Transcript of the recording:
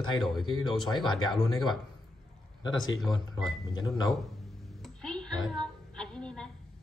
Thay đổi cái độ xoáy của hạt gạo luôn đấy các bạn, rất là xịn luôn. Rồi mình nhấn nút nấu. Đấy.